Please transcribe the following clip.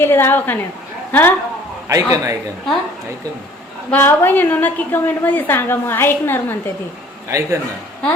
गेले दवाखान्यात. हा. ऐका ना, ऐका ना. हा? ऐका ना. भावा बहिणींनो, नक्की कमेंटमध्ये सांगा, मग ऐकणार म्हणते ते. ऐका ना. हा.